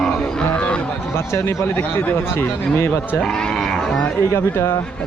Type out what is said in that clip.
বাচ্চা নেপালি দেখতে পাচ্ছি, মেয়ে বাচ্চা। এই গাভীটা।